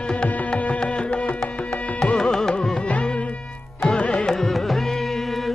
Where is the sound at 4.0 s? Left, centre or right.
Left.